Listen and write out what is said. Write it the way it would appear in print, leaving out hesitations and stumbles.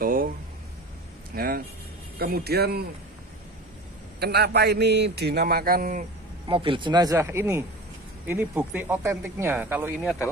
Ya. Kemudian kenapa ini dinamakan mobil jenazah ini? Ini bukti otentiknya kalau ini adalah